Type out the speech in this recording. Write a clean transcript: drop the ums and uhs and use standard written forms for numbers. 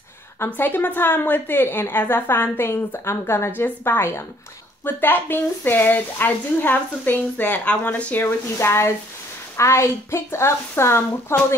I'm taking my time with it, and as I find things, I'm gonna just buy them. With that being said, I do have some things that I want to share with you guys. I picked up some clothing.